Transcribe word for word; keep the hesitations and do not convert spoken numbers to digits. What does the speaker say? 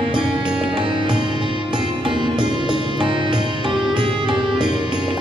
(no speech)